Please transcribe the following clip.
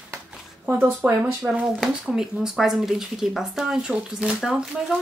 Quanto aos poemas, tiveram alguns com os quais eu me identifiquei bastante, outros nem tanto, mas é um